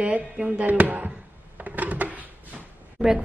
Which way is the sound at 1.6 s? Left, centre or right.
Right.